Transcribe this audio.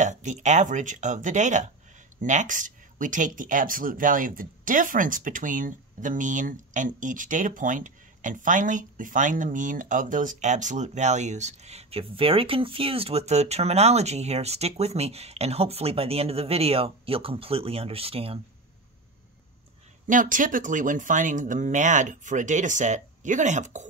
The average of the data. Next, we take the absolute value of the difference between the mean and each data point, and finally, we find the mean of those absolute values. If you're very confused with the terminology here, stick with me, and hopefully by the end of the video, you'll completely understand. Now, typically when finding the MAD for a data set, you're going to have